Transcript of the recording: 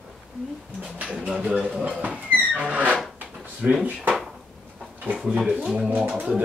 Another syringe. Hopefully there's no more after that.